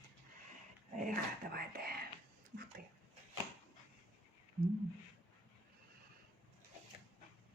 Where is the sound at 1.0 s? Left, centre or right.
Right.